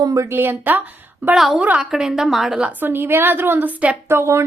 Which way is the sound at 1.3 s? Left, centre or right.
Centre.